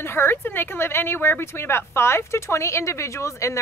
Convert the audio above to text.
In herds, and they can live anywhere between about 5 to 20 individuals in their